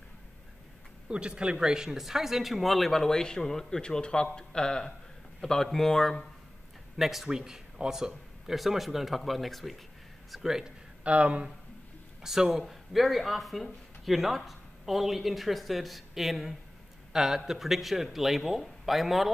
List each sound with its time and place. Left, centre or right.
1.0 s speech: centre
7.2 s speech: centre
11.1 s speech: right
12.2 s speech: centre